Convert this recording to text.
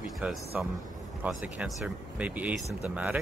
Because some prostate cancer may be asymptomatic.